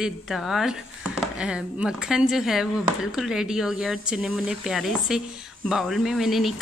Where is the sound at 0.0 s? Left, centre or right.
Centre.